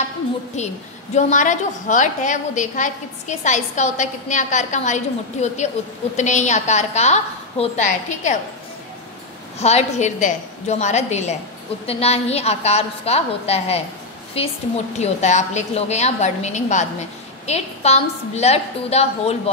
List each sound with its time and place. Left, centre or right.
1.1 s a woman's voice: left
9.6 s a woman's voice: left
15.0 s a woman's voice: left